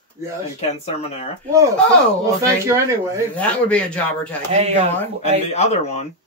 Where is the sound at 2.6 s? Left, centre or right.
Centre.